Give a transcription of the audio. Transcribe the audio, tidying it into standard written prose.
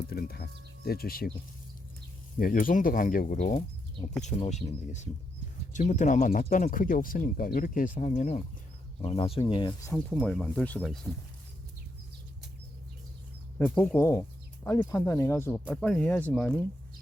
것들은 다 떼주시고, 예, 요 정도 간격으로 붙여 놓으시면 되겠습니다. 지금부터는 아마 낙과는 크게 없으니까 이렇게 해서 하면은 나중에 상품을 만들 수가 있습니다. 보고 빨리 판단해 가지고 빨리빨리 해야지만이.